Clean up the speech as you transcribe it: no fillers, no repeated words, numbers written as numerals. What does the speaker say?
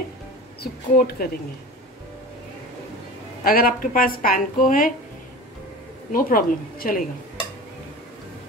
Coat करेंगे। अगर आपके पास पैनको है नो प्रॉब्लम, चलेगा।